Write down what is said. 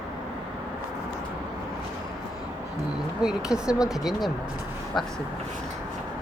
뭐 이렇게 쓰면 되겠네 뭐. 박스.